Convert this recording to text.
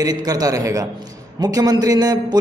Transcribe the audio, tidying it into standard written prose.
प्रेरित करता रहेगा। मुख्यमंत्री ने।